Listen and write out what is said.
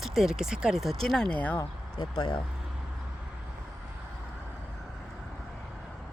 때 이렇게 색깔이 더 진하네요. 예뻐요.